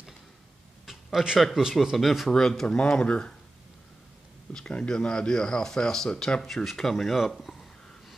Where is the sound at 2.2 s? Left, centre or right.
Centre.